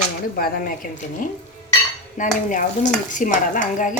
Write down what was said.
ನೋಡಿ, ಬಾದಾಮಿ ಹಾಕ್ಯಂತೀನಿ ನಾನು. ಇವನ್ನ ಯಾವುದನ್ನು ಮಿಕ್ಸಿ ಮಾಡಲ್ಲ, ಹಂಗಾಗಿ.